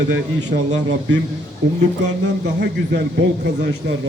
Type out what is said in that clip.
De inşallah Rabbim umduklarından daha güzel bol kazançlar.